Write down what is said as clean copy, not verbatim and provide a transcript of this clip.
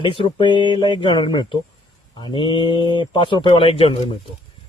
2.5 रुपयेला एक जॉईनर मिळतो आणि 5 रुपयेवाला एक जॉईनर मिळतो.